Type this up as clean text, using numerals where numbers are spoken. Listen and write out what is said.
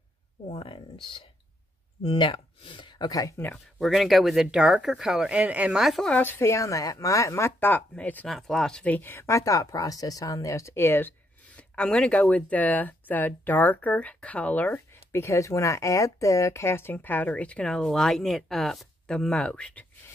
ones. No. Okay, no. We're going to go with a darker color. And my philosophy on that, my thought, it's not philosophy, my thought process on this is I'm going to go with the darker color because when I add the casting powder, it's going to lighten it up the most.